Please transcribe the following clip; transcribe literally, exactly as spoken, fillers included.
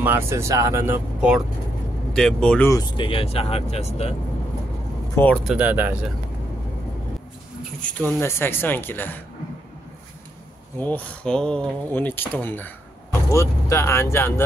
Marsel shahrini Port de Bolus degan shaharchasida, portida даже. uch tonna sakson kilo. Oho, o'n ikki tonna. Xuddi Andijonda.